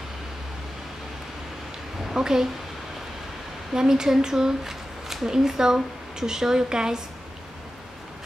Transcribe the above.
Okay, let me turn to the insole to show you guys.